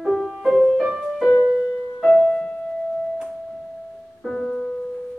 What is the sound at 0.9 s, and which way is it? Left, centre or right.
Music, centre.